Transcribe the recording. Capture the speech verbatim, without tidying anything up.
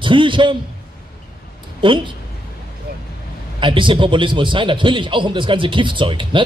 Tücher und ein bisschen Populismus sein, natürlich auch um das ganze Kiffzeug. Ne?